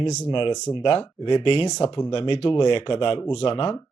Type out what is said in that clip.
Arasında ve beyin sapında medullaya kadar uzanan